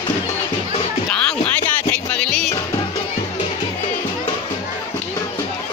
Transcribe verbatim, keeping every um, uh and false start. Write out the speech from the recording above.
कहाँ वहाँ जात है पगली।